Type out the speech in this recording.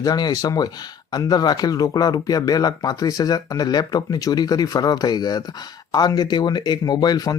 અજાણ્યા ઈસમોએ અંદર રાખેલ રોકડા રૂપિયા 2,35,000 અને લેપટોપની ચોરી કરી ફરાર થઈ ગયા હતા. આ અંગે તેઓને એક મોબાઈલ ફોન.